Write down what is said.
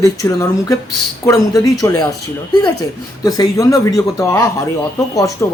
দিচ্ছিল না, ওর মুখে করে মুতে দিয়ে চলে আসছিল, ঠিক আছে? তো সেই জন্য ভিডিও করতে, আহারে অত কষ্ট।